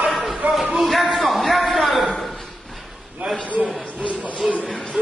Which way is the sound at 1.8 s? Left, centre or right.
Centre.